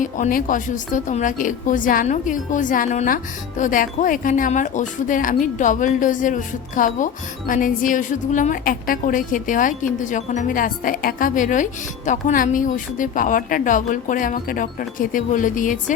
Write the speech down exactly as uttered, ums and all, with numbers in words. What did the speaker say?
অনেক অসুস্থ, তোমরা কেউ কেউ জানো, কেউ কেউ জানো না। তো দেখো, এখানে আমার ওষুধের আমি ডবল ডোজের ওষুধ খাবো, মানে যে ওষুধগুলো আমার একটা করে খেতে হয়, কিন্তু যখন আমি রাস্তায় একা বেরোই তখন আমি ওষুধের পাওয়ারটা ডবল করে আমাকে ডক্টর খেতে বলে দিয়েছে।